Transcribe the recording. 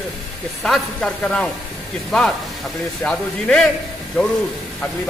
के साथ स्वीकार कर रहा हूं। इस बार अखिलेश यादव जी ने जरूर अगली।